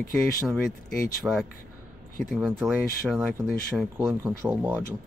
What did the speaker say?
Communication with HVAC, heating, ventilation, air conditioning, cooling control module.